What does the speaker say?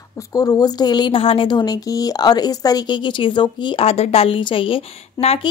उसको रोज़ डेली नहाने धोने की और इस तरीके की चीज़ों की आदत डालनी चाहिए, ना कि।